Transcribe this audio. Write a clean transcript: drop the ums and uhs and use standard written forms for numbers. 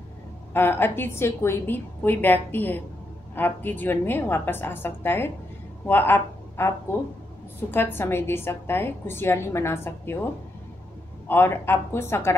अतीत से कोई व्यक्ति है आपके जीवन में वापस आ सकता है, वह आपको सुखद समय दे सकता है, खुशहाली मना सकते हो और आपको।